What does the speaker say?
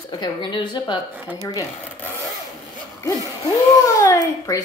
Okay, we're gonna do a zip up. Okay, here we go. Good boy. Praise.